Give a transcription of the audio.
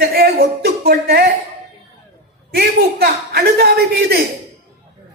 ஒத்துக்கொண்ட திமுக அனுதாபி மீது.